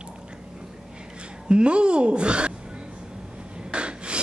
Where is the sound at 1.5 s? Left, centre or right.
Right.